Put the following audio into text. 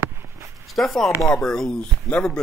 Stephon Marbury, who's never been